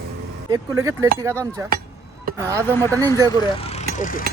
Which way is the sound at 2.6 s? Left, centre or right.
Centre.